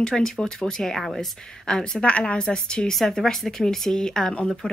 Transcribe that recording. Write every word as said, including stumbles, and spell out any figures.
twenty-four to forty-eight hours. Um, so that allows us to serve the rest of the community um, on the product.